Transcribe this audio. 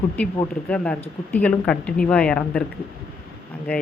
குட்டி போட்டிருக்கு. அந்த 5 குட்டிகளும் கண்டினியூவாக இறந்துருக்கு. அங்கே.